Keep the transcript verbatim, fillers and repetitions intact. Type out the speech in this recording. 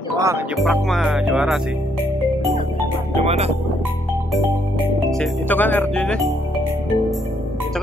Wah, ngejeprak mah juara sih. Gimana? Itu kan air terjunnya? Itu.